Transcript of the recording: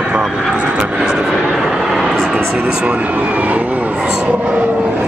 Problem because the timing is different. As you can see, this one moves.